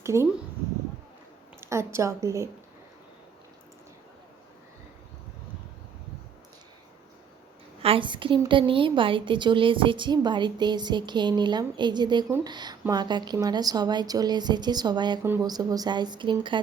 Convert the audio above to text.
Cream আর chocolate. আইসক্রিমটা নিয়ে বাড়িতে চলে এসেছি, বাড়িতে এসে খেয়ে নিলাম। এই যে দেখুন মা কাকিমারা সবাই চলে এসেছে, সবাই এখন বসে বসে আইসক্রিম খাচ্ছে।